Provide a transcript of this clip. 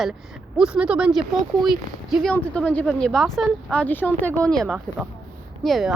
Ósmy to będzie pokój, dziewiąty to będzie pewnie basen, a dziesiątego nie ma chyba. Nie wiem.